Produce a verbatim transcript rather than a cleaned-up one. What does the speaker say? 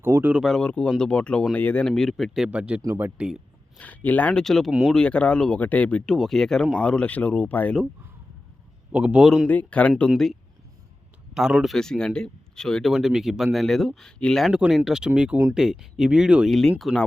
కోటి రూపాయల వరకు అందుబాటులో ఉన్న ఏదైనా మీరు పెట్టే బడ్జెట్ను బట్టి. ఈ ల్యాండ్ వచ్చేలోపు మూడు ఎకరాలు ఒకటే బిట్టు, ఒక ఎకరం ఆరు లక్షల రూపాయలు. ఒక బోర్ ఉంది, కరెంట్ ఉంది, tar road facing అండి. సో ఎటువంటి మీకు ఇబ్బంది ఏం లేదు. ఈ ల్యాండ్ కొనే ఇంట్రెస్ట్ మీకు ఉంటే ఈ వీడియో, ఈ లింక్ నా.